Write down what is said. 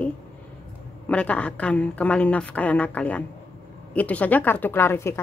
Mereka akan kembali nafkahi anak kalian. Itu saja kartu klarifikasi.